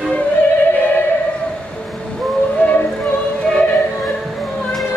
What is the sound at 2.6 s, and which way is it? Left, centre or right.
Music, left.